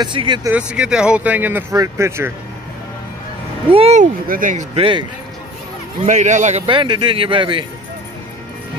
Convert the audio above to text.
Let's get that whole thing in the picture. Woo! That thing's big. You made that like a bandit, didn't you, baby?